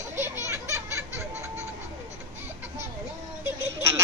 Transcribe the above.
And